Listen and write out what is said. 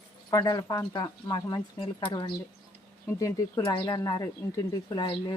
కొండల ప్రాంతం, మాకు మంచినీళ్ళు కరువు అండి. ఇంటింటికి కుళాయిలు అన్నారు, ఇంటింటికి కుళాయిలు లేవు.